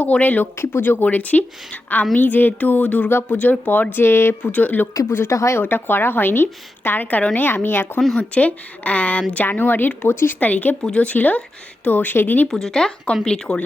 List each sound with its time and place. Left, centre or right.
0.0 s speech: left
0.5 s speech: left
0.8 s speech: left
4.5 s speech: left
5.3 s speech: left
5.6 s speech: left
8.2 s speech: left
10.8 s speech: centre
11.1 s speech: left
12.5 s speech: centre